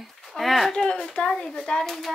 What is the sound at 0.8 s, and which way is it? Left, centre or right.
A child's voice, centre.